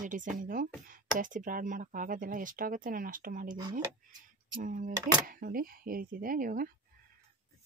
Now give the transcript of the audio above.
Design ಇದು ಜಾಸ್ತಿ broad ಮಾಡೋಕ್ಕಾಗೋದಿಲ್ಲ, ಎಷ್ಟಾಗುತ್ತೆ ನಾನು ಅಷ್ಟು ಮಾಡಿದ್ದೀನಿ. ಹಾಗಾಗಿ ನೋಡಿ ಈ ರೀತಿ ಇದೆ. ಇವಾಗ.